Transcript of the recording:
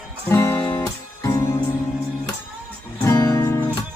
(no speech)